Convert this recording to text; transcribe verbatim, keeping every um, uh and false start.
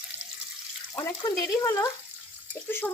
অনেকক্ষণ দেরি হলো, একটু সময়।